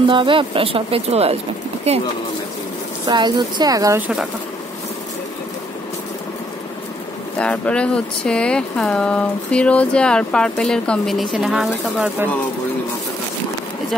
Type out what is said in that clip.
হবে, আপনার শপে চলে আসবেন। ওকে, প্রাইস হচ্ছে 1100 টাকা। তারপরে হচ্ছে ফিরোজা আর পার্পেলের কম্বিনেশন, হালকা পার্পেল। এই যে।